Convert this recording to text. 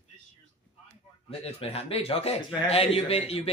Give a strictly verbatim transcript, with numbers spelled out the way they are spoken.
It's Manhattan Beach. Okay. It's Manhattan Beach, I And you've been think. you've been.